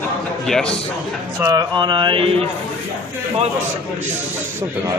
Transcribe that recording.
Yes. So on a 5 or 6? Something like